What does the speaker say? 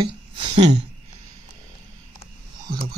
Vamos a